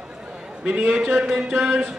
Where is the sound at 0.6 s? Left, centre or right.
Right.